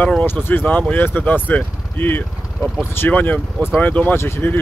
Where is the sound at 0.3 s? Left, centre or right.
Left.